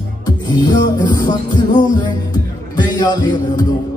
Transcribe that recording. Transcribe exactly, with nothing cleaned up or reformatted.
Jag är fattig och mäng, men jag lever ändå.